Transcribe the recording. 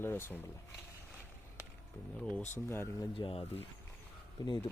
രസമുണ്ടല്ലോ. പിന്നെ റോസും കാര്യങ്ങളും ജാതി, പിന്നെ ഇത്.